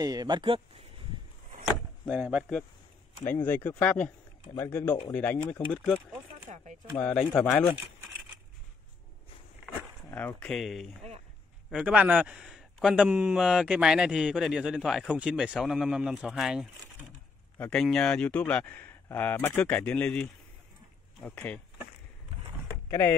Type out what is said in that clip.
Bắt cước. Đây này, bắt cước. Đánh dây cước Pháp nhé. Bắt cước độ thì đánh mới không đứt cước. Mà đánh thoải mái luôn. Ok. Các bạn quan tâm cái máy này thì có thể điện số điện thoại 0976555562 nhé. Ở kênh YouTube là bắt cước cải tiến Lê Duy. Ok. Cái này.